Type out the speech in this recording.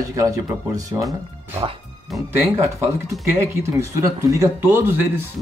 Que ela te proporciona. Ah. Não tem, cara. Tu faz o que tu quer aqui, tu mistura, tu liga todos eles.